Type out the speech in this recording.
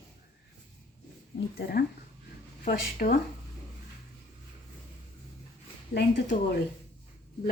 ಈ ಥರ first length ತಗೊಳ್ಳಿ.